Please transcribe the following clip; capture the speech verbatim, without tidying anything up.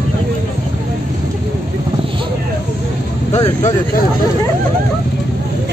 Tabii tabii tabii.